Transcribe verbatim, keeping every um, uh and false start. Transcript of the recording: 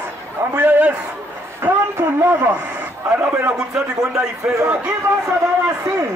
Ambuye Yesu come to love us, anabwera kudzatikonda ifeyo. Forgive us of our sins.